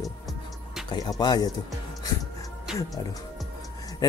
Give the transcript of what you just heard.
Kayak apa aja tuh. Aduh. Dan